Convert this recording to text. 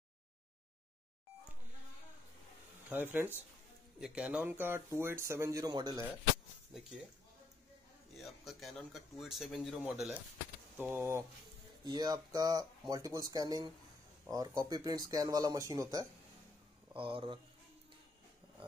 Hi friends, ये cannon का 2870 model है। देखिए, ये आपका कैनन का 2870 मॉडल है। तो ये आपका मल्टीपल स्कैनिंग और copy print scan वाला मशीन होता है। और